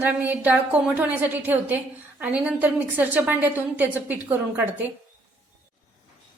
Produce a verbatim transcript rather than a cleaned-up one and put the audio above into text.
पंधरा मिनिट डाळ कोमट होण्यासाठी ठेवते आणि नंतर मिक्सरच्या भांड्यातून त्याचं पीठ करून काढते.